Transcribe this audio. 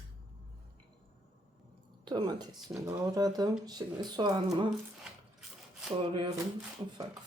Domatesimi doğradım. Şimdi soğanımı doğruyorum ufak.